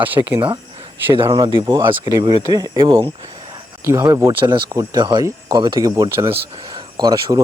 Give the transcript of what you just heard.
আসে কিনা সে ধারণা দিব আজকের এই ভিডিওতে, এবং কিভাবে বোর্ড চ্যালেঞ্জ করতে হয়, কবে থেকে বোর্ড চ্যালেঞ্জ করা শুরু।